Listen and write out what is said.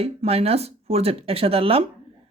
minus 4z একসাথে আনলাম।